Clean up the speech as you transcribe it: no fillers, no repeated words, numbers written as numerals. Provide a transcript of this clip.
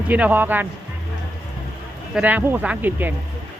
กินพอกัน แสดงพูดภาษาอังกฤษเก่ง